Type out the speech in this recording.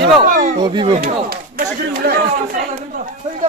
औ बिबौ।